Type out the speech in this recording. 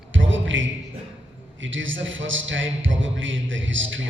Probably it is the first time probably in the history.